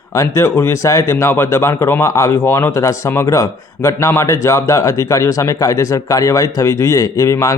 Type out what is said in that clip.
અંતે ઉર્વી શાહે તેમના ઉપર દબાણ કરવામાં આવ્યું હોવાનો તથા સમગ્ર ઘટના માટે જવાબદાર અધિકારીઓ સામે કાયદેસર કાર્યવાહી થવી જોઈએ એવી માંગ.